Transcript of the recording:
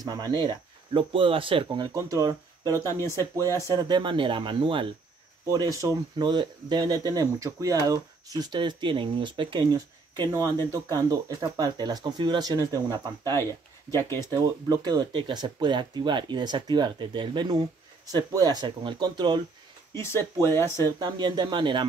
Manera. Lo puedo hacer con el control, pero también se puede hacer de manera manual. Por eso no deben de tener mucho cuidado si ustedes tienen niños pequeños que no anden tocando esta parte de las configuraciones de una pantalla, ya que este bloqueo de teclas se puede activar y desactivar desde el menú, se puede hacer con el control y se puede hacer también de manera